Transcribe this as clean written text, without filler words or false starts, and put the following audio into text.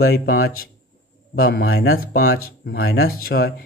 By 5 বা -5, -6।